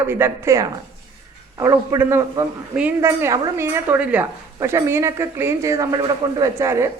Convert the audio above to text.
വിദഗ്ധയാണ്. അവൾ ഉപ്പിടുന്ന ഇപ്പം മീൻ തന്നെ, അവൾ മീനെ തൊടില്ല. പക്ഷേ മീനൊക്കെ ക്ലീൻ ചെയ്ത് നമ്മളിവിടെ കൊണ്ട് വെച്ചാൽ.